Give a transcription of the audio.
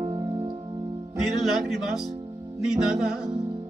Ni de lágrimas, ni nada.